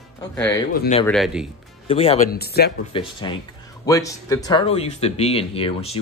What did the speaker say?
Okay, it was never that deep. Then we have a separate fish tank, which the turtle used to be in here when she